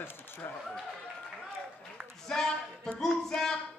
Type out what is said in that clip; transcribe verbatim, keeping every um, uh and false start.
Zapp, the group Zapp.